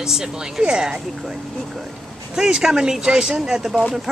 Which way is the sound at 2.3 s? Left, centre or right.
Centre.